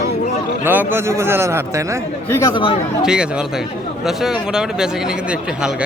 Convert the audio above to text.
নবাবগঞ্জ উপজেলার হাট, তাই না? ঠিক আছে ভাই। ঠিক আছে, ভালো থাকেন। দর্শক, মোটামুটি বেচা কিনে কিন্তু একটু হালকা।